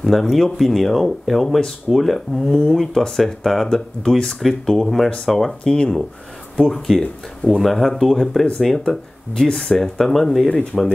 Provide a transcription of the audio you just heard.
Na minha opinião, é uma escolha muito acertada do escritor Marçal Aquino, porque o narrador representa, de certa maneira e de maneira